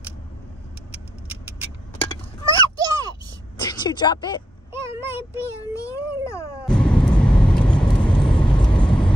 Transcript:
My dish! Did you drop it? It might be a banana.